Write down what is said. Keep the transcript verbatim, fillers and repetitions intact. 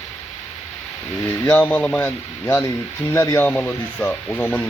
E, yağmalamayan, yani kimler yağmaladıysa o zaman.